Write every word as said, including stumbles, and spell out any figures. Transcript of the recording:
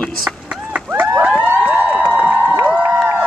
Please.